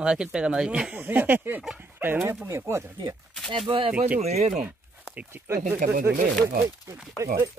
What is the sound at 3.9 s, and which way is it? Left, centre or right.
Speech, right.